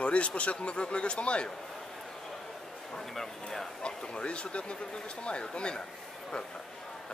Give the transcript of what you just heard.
Γνωρίζεις πως έχουμε ευρωεκλογές το Μάιο; Την ημερομηνία. Όχι, το γνωρίζεις ότι έχουμε ευρωεκλογές το Μάιο, το μήνα. Υπέροχα.